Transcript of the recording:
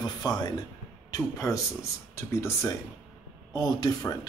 Find two persons to be the same, all different.